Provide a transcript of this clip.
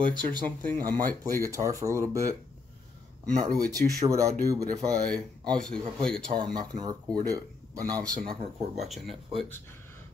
Or something. I might play guitar for a little bit. I'm not really too sure what I'll do, but if I play guitar, I'm not going to record it. And obviously I'm not going to record watching Netflix.